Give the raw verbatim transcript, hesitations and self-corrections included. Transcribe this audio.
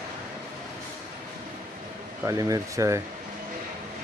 काली मिर्च है।